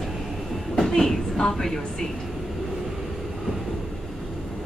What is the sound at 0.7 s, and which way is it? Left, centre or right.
Train, centre.